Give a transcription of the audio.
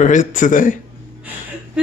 It today?